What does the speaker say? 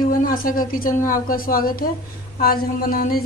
आशा का किचन में आपका स्वागत है। आज हम बनाने।